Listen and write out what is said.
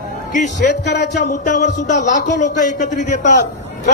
की शेतकऱ्याच्या मुद्द्यावर सुद्धा लाखो लोक एकत्रित येतात.